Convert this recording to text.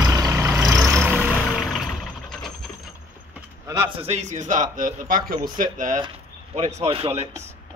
And that's as easy as that. The backhoe will sit there on its hydraulics.